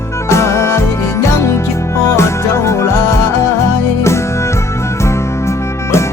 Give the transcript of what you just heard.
อ้ายยังคิดฮอดเจ้าหลาย เบิด